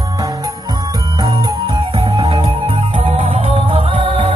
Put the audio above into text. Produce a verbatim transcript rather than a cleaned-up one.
โอ้